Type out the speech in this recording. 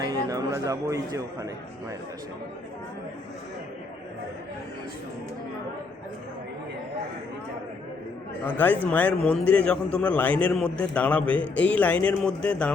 আমরা যাবো এই যে ওখানে মায়ের কাছে। গাইজ, মায়ের মন্দিরে যখন তোমরা লাইনের মধ্যে দাঁড়াবে, এই লাইনের মধ্যে।